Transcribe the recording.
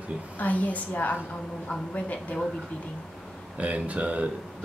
Ah, yes, yeah, I'm aware that there will be bleeding. And